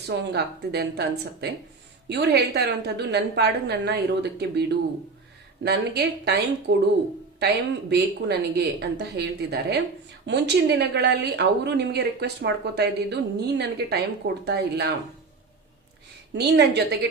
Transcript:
ಹಂಗಾಗ್ತಿದೆ ಅಂತ ಅನ್ಸತ್ತೆ. ಇವ್ರು ಹೇಳ್ತಾ ಇರುವಂಥದ್ದು, ನನ್ನ ಪಾಡಿಗೆ ನನ್ನ ಇರೋದಕ್ಕೆ ಬಿಡು, ನನಗೆ ಟೈಮ್ ಕೊಡು, ಟೈಮ್ ಬೇಕು ನನಗೆ ಅಂತ ಹೇಳ್ತಿದ್ದಾರೆ. ಮುಂಚಿನ ದಿನಗಳಲ್ಲಿ ಅವರು ನಿಮಗೆ ರಿಕ್ವೆಸ್ಟ್ ಮಾಡ್ಕೋತಾ ಇದ್ದಿದ್ದು, ನೀನ್ ನನಗೆ ಟೈಮ್ ಕೊಡ್ತಾ ಇಲ್ಲ, ನೀನ್ ನನ್ನ ಜೊತೆಗೆ.